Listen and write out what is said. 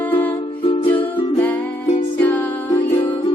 좀 마셔요.